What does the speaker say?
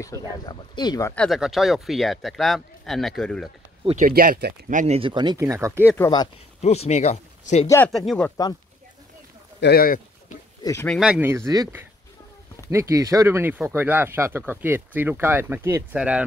És az elzábot. Így van, ezek a csajok figyeltek rám, ennek örülök. Úgyhogy gyertek, megnézzük a Nikinek a két lovát, plusz még a szép. Gyertek nyugodtan! Jaj, és még megnézzük. Niki is örülni fog, hogy lássátok a két cilukáját, mert kétszer.